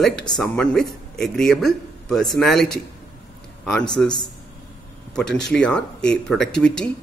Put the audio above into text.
Select someone with agreeable personality. Answers potentially are A. Productivity,